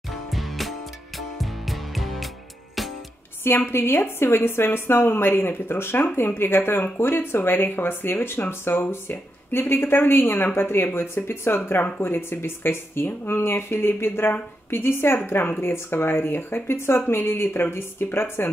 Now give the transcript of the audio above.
Всем привет! Сегодня с вами снова Марина Петрушенко, и мы приготовим курицу в орехово-сливочном соусе. Для приготовления нам потребуется 500 грамм курицы без кости, у меня филе бедра, 50 грамм грецкого ореха, 500 мл 10%